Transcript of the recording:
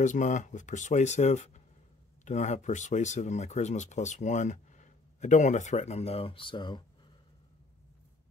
Charisma with Persuasive. Do not have Persuasive, and my Charisma's +1. I don't want to threaten him, though, so.